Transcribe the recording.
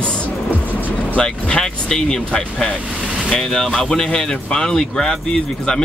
Like packed stadium type pack. And I went ahead and finally grabbed these because I